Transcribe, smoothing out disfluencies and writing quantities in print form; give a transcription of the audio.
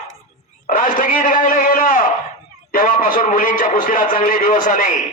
राष्ट्रगीत गायलं गेलं, तेव्हापासून मुलींच्या कुस्तीला चांगले दिवस आले.